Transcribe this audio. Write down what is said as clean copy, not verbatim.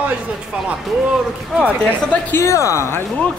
Ou te fala uma Toro? Que Ó, tem essa daqui, ó, Hilux.